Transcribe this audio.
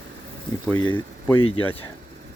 І поїдять.